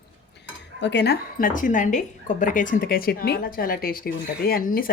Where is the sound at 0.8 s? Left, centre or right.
Left.